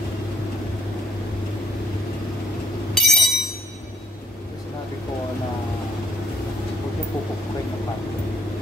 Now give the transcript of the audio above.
Sinabi ko na huwag niyo pupukpukin yung kanto.